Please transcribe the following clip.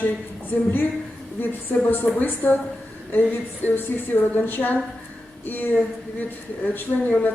Землі від себе особисто, від всіх сєвєродончан і від членів.